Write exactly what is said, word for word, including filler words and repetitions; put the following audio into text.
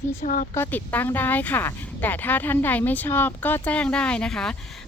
ที่ชอบก็ติดตั้งได้ค่ะ แต่ถ้าท่านใดไม่ชอบก็แจ้งได้นะคะ